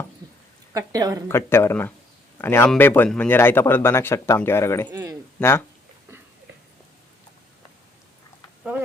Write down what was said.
कट्ट्यावर. कट्ट्यावर ना. आणि आंबे पण, म्हणजे रायता परत बनाक शकता आमच्या घराकडे ना.